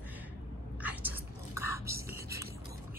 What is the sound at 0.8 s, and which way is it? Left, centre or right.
Whispering, centre.